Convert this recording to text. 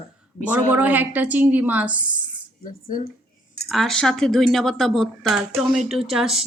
বড় বড় একটা চিংড়ি মাছ, আর সাথে ধনিয়া পাতা ভর্তা, টমেটো।